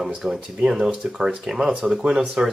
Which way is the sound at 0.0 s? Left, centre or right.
Centre.